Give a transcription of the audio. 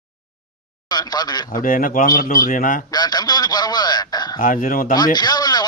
பாத்துக்க. அப்படியே என்ன குளம்பரத்தில் விட்றியண்ணா? என் தம்பி வந்து பரவாயில்ல. ஆ சரி, உங்கள் தம்பி. தேவையில்ல.